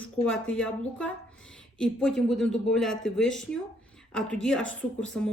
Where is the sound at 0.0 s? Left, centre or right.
Centre.